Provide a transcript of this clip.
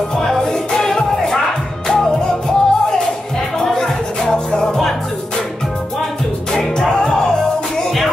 1, 2, 3, rock. Back on the right. 1, 2, 3. 1, 2, 3, rock. Now.